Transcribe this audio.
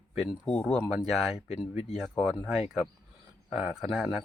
เป็นผู้ร่วมบรรยายเป็นวิทยากรให้กับ คณะนัก